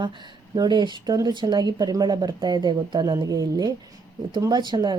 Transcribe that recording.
ನೋಡಿ, ಎಷ್ಟೊಂದು ಚೆನ್ನಾಗಿ ಪರಿಮಳ ಬರ್ತಾ ಇದೆ ಗೊತ್ತಾ ನನಗೆ ಇಲ್ಲಿ, ತುಂಬ ಚೆನ್ನಾಗಿ.